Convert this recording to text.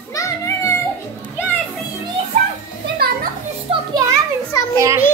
No. Yeah, if you need some, I'm not gonna stop you having some. We